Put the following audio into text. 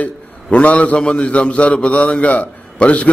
రుణాలకు సంబంధించిన అంశాలు ప్రధానంగా పరిష్కరించారు.